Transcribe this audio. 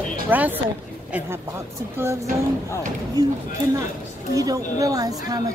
Wrestle and have boxing gloves on, you don't realize how much.